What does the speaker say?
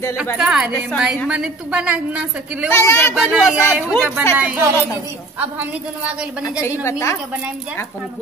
का रे माई, माने तू बना ना सकेले, ओ जा बनाई, ओ जा बनाई। अरे दीदी, अब हमनी दोनों आ गइल बनी जा, दोनों मिल के बनाइम जा। अपन।